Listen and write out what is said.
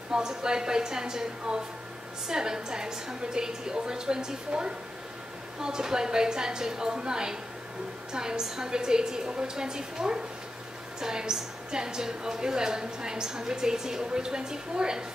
Multiplied by tangent of 7 times 180 over 24, multiplied by tangent of 9 times 180 over 24, times tangent of 11 times 180 over 24, and